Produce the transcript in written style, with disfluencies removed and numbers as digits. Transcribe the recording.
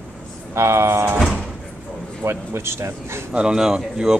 Which step? I don't know. You